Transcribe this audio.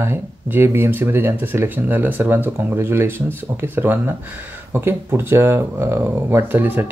आहे. जे BMCमध्ये ज्यांचं सिलेक्शन झालं, सर्वांचं कॉंग्रॅच्युलेशन्स. ओके, सर्वांना. ओके, पुढच्या वाटचालीसाठी.